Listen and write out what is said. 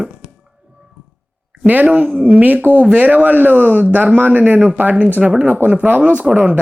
నేను మీకు వేరే వాళ్ళు ధర్మాన్ని నేను పాటించినప్పుడు నాకు కొన్ని ప్రాబ్లమ్స్ కూడా ఉంటాయి.